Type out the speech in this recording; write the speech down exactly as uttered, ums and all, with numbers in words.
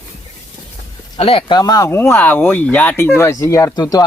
અલે કમા, હું આવો યાટી જોઈ છે યાર તું તો.